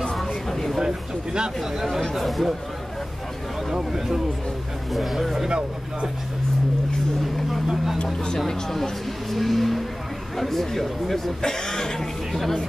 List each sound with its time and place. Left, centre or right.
0.5 s a sound: centre
2.1 s speech: centre
4.9 s speech: centre
7.7 s speech: centre
8.0 s speech: left
8.5 s speech: centre